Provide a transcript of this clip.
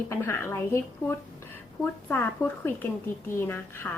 ปัญหาอะไรให้พูดจาพูดคุยกันดีๆนะคะ